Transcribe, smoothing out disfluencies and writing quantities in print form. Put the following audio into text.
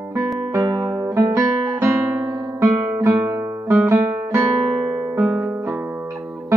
(no speech)